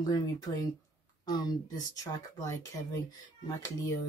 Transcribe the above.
I'm going to be playing this track by Kevin MacLeod.